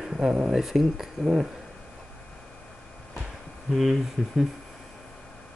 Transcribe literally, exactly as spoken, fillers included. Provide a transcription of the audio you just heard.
Uh, I think. Uh, mm-hmm.